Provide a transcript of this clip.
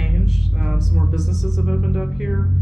Some more businesses have opened up here.